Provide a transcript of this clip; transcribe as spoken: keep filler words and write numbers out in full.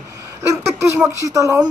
Lintik pis magsitalaon.